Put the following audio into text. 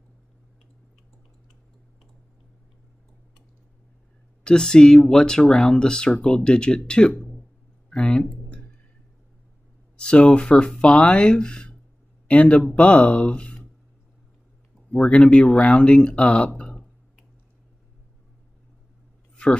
to see what's around the circle digit 2, right? So for 5 and above, we're going to be rounding up. For